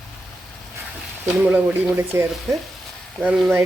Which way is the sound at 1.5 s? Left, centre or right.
Right.